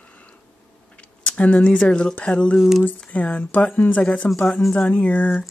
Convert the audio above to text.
And then these are little petaloos and buttons. I got some buttons on here.